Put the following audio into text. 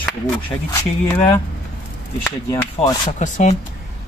Fogó segítségével, és egy ilyen fal szakaszon.